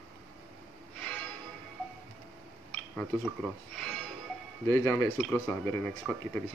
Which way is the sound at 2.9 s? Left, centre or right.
Centre.